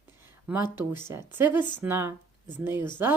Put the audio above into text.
Матуся, це весна, з нею.